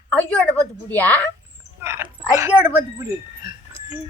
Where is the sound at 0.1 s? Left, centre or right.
Centre.